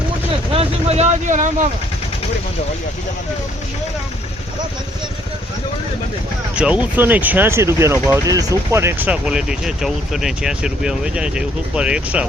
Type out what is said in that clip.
1486માં જવા દો રામબાબા. 1486 રૂપિયાનો ભાવ છે. Super extra quality છે. 1486 રૂપિયામાં વેચાય છે. Super extra.